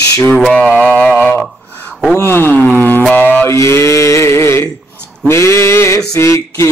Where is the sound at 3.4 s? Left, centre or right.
Left.